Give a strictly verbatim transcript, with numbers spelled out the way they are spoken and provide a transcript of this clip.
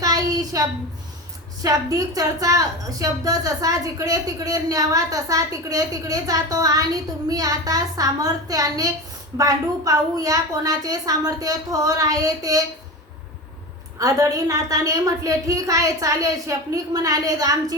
काही शब् शाब्दिक चर्चा. शब्द जसा जिकडे तिकडे न्यावा तसा तिकडे तिकडे जातो. आणि तुम्ही आता सामर्थ्याने भांडू, पाहू या कोणाचे सामर्थ्य थोर आहे ते. आदळीनाथाने म्हटले, ठीक आहे, चालेल. शपनिक म्हणाले, आमची.